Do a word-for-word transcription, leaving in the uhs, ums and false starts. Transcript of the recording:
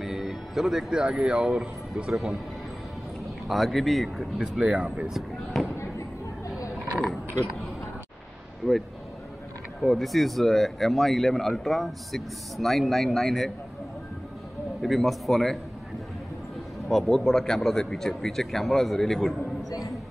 चलो देखते हैं आगे और दूसरे फ़ोन। आगे भी एक डिस्प्ले है यहाँ पे इसके। Good. Wait, oh this is M I eleven Ultra six nine nine nine है। ये भी मस्त फ़ोन है। वाह, बहुत बड़ा कैमरा है पीछे, पीछे camera is really good.